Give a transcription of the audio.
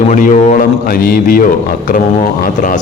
മണിയോളം അനീതിയോ അക്രമമോ ആ.